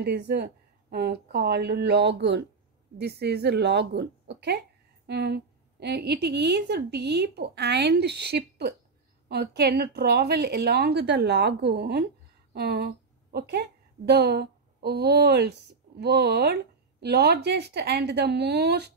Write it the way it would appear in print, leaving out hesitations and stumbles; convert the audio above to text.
Is called lagoon. This is a lagoon. Okay, it is deep and ship can travel along the lagoon. Okay, the world largest and the most.